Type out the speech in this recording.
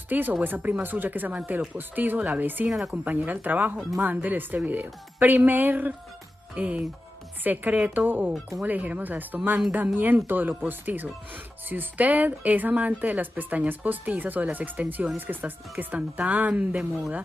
Postizo o esa prima suya que es amante de lo postizo, la vecina, la compañera del trabajo, mándele este video. Primer secreto, o como le dijéramos a esto, mandamiento de lo postizo. Si usted es amante de las pestañas postizas o de las extensiones que están tan de moda,